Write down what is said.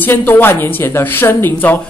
5000多万年前的森林中。